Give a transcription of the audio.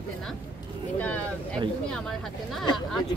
না, এটা একদমই আমার হাতে না।